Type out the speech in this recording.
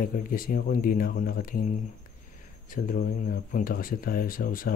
Record kasi ako, hindi na ako nakatingin sa drawing. Napunta kasi tayo sa usapan.